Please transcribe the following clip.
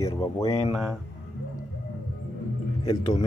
Hierbabuena, el tomillo.